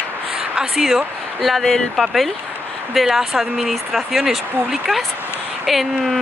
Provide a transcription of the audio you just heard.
Ha sido la del papel de las administraciones públicas en